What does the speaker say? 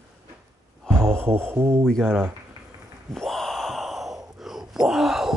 Ho, ho, ho, we got a, whoa, whoa.